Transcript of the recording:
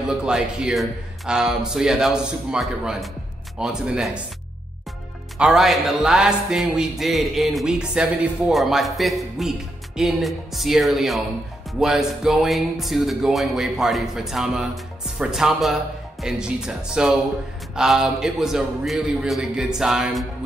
Look like here. So yeah, that was a supermarket run. On to the next. All right, and the last thing we did in week 74, my fifth week in Sierra Leone, was going to the going away party for Tamba and Jita. So it was a really, really good time.